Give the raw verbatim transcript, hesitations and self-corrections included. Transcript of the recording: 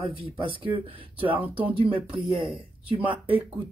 Vie parce que tu as entendu mes prières, tu m'as écouté.